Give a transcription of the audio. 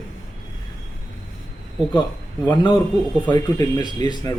ఒక 1 అవర్కు ఒక 5 to 10 minutes లేచి.